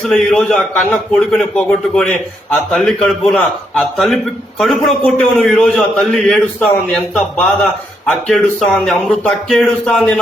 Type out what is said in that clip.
ఈ రోజు ఆ కన్న కొడుకుని పోగొట్టుకొని ఆ తల్లి కడుపున కొట్టేవను. ఈ రోజు ఆ తల్లి ఏడుస్తా ఉంది. ఎంత బాధ, అక్కేడుస్తా ఉంది, అమృత అక్కేడుస్తా ఉంది.